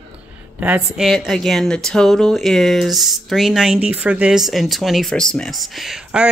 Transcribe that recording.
That's it. Again, the total is $3.90 for this and $20 for Smith's. All right.